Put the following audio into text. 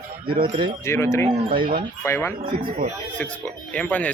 03. 03. 51. 51. 64. 64. ఏం పని?